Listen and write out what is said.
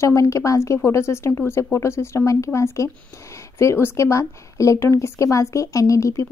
1 के पास गए, फोटोसिस्टम 2 से फोटोसिस्टम 1 के पास गए, फिर उसके बाद इलेक्ट्रॉन किसके पास गए, NADP।